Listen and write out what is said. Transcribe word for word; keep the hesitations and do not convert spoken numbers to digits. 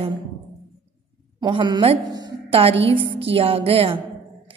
मोहम्मद तारीफ़ किया गया।